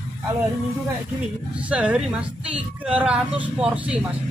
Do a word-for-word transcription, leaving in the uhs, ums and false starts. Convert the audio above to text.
Kalau hari Minggu kayak gini, sehari, Mas, tiga ratus porsi, Mas.